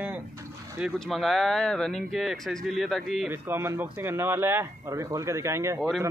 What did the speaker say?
ये कुछ मंगाया है रनिंग के एक्सरसाइज के लिए, ताकि इसको हम अनबॉक्सिंग करने वाले हैं और अभी खोल के दिखाएंगे। और।